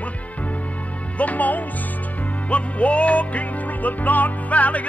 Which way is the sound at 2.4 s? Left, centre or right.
Left.